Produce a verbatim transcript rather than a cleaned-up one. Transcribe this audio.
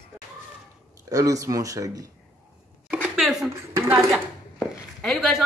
Hello, Small Shaggy. Pè fún interview. Any question?